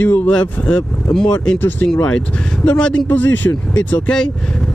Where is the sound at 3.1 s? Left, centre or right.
Left.